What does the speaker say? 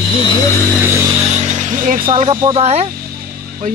ये 1 साल का पौधा है। और।